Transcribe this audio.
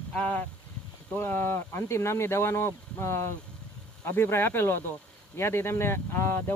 આ તો અંતિમ નામની દવાનો અભિપ્રાય આપેલો હતો. ત્યાંથી તેમને આ દવા.